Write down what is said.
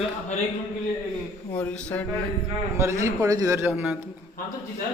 हर एक रूम के लिए। और इस साइड में मर्जी पड़े जिधर जाना है तुमको। हाँ तो जिधर।